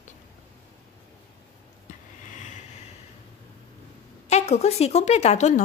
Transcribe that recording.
Ecco così completato il